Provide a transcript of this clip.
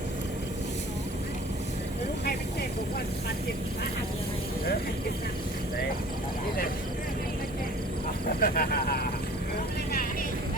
ไม่รู้ใครเป็นเจ็บผมว่าบาดเจ็บสาหัส ไหนนี่นะ